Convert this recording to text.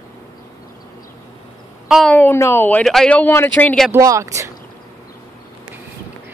Oh no, I don't want a train to get blocked.